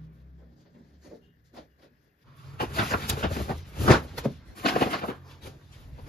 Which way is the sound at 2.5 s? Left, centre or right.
Left.